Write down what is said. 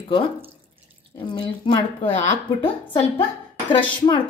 Milk ಹಾಕ್ಬಿಟ್ಟು ಸ್ವಲ್ಪ crush ಮಾಡ್ಕೊ.